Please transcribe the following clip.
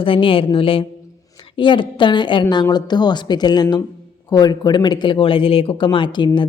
തന്നെയായിരുന്നു അല്ലേ. ഈ അടുത്താണ് എറണാകുളത്ത് ഹോസ്പിറ്റലിൽ നിന്നും കോഴിക്കോട് മെഡിക്കൽ കോളേജിലേക്കൊക്കെ മാറ്റിയിരുന്നത്.